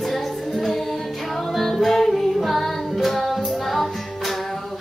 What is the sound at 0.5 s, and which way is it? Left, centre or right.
Music, centre.